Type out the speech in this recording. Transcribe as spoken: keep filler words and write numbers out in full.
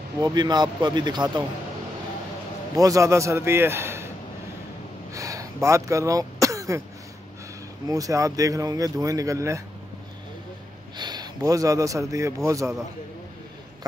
वो भी मैं आपको अभी दिखाता हूँ। बहुत ज़्यादा सर्दी है, बात कर रहा हूँ मुंह से आप देख रहे होंगे धुएं निकल रहे हैं। बहुत ज़्यादा सर्दी है, बहुत ज़्यादा।